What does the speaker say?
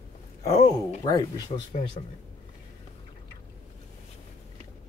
Oh, right. We're supposed to finish something.